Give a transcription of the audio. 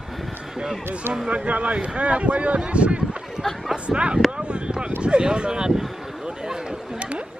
As soon as I got like halfway up this shit, I stopped, bro. I wasn't even about to trip. You don't know how people even go down there.